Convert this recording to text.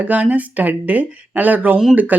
அழகான ஸ்டட்டு, நல்லா ரவுண்டு.